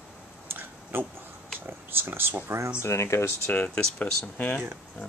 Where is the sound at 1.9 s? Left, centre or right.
Right.